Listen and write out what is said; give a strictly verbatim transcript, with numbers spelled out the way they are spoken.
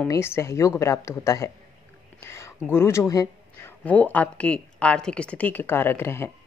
में सहयोग प्राप्त होता है। गुरु जो हैं वो आपकी आर्थिक स्थिति के कारक ग्रह हैं।